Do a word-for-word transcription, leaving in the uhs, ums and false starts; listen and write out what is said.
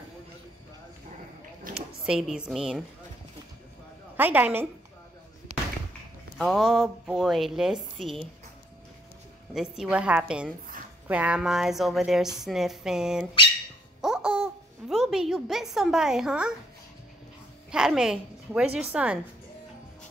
Sabi's mean. Hi, Diamond. Oh boy, let's see. Let's see what happens. Grandma is over there sniffing. Uh-oh, Ruby, you bit somebody, huh? Padme, where's your son?